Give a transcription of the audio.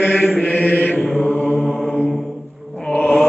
Imieniu.